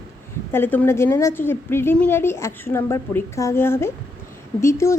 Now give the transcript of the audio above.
তাহলে তোমরা জেনে যাচ্ছ যে প্রিলিমিনারি 100 নাম্বার পরীক্ষা আগে হবে, দ্বিতীয়।